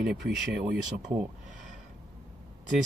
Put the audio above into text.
Really appreciate all your support. This